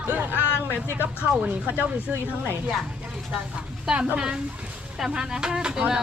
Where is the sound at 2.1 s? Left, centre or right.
Right.